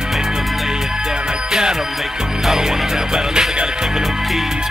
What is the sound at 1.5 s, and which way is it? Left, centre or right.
Music, right.